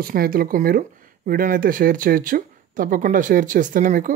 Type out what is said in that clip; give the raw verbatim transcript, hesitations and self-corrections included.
స్నేహితులకు మీరు వీడియోని అయితే షేర్ చేయొచ్చు. తప్పకుండా షేర్ చేస్తేనే మీకు.